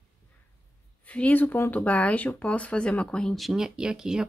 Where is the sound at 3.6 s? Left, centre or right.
Centre.